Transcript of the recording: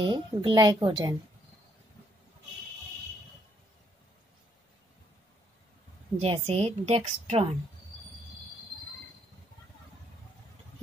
Glycogen, जैसे dextran.